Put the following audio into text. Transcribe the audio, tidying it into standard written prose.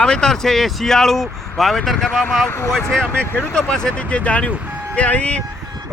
વાવેતર છે એ શિયાળુ વાવેતર કરવામાં આવતું હોય છે. અમે ખેડૂતો પાસેથી જે જાણ્યું કે અહીં